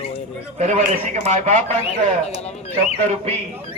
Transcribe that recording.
सर्व रसिक मायबापांचं शब्दरूपी.